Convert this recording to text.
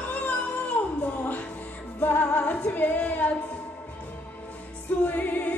Но в ответ слышу.